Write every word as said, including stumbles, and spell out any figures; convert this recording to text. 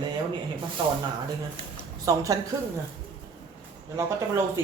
แล้วเนี่ยเห็นปะต่อหนาเลยนะสองชั้นครึ่งค่ะ เดี๋ยวเราก็จะมาลงสี